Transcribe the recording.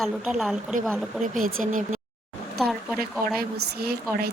আলুটা লাল করে ভালো করে ভেজে নেবে। তারপরে কড়াই বসিয়ে কড়াই।